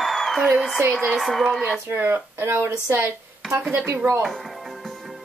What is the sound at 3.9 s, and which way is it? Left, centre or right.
Speech, right.